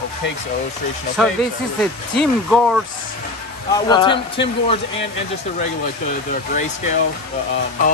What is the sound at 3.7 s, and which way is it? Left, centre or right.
A man's voice, centre.